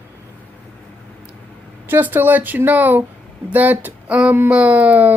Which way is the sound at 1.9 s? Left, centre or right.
Right.